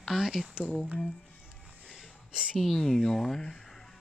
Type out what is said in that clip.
Ah, ito. Senior.